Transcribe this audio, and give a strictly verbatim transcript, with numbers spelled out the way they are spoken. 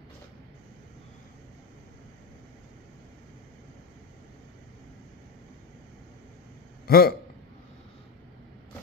Huh.